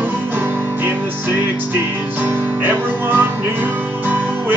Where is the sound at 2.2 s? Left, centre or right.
Right.